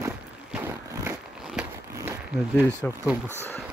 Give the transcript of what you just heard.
Надеюсь, автобус.